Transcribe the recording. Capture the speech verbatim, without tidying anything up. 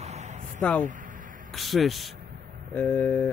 Stał krzyż.